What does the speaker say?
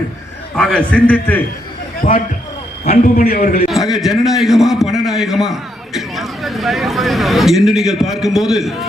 ஆக சிந்தித்து அன்புமணி அவர்கள். ஆக ஜனநாயகமா பணநாயகமா என்று நீங்கள் பார்க்கும்போது.